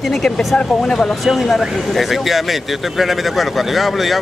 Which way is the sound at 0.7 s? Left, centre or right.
Centre.